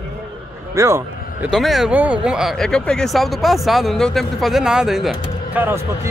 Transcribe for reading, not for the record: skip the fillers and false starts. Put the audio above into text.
Meu, eu também, é que eu peguei sábado passado, não deu tempo de fazer nada ainda. Cara, aos pouquinhos.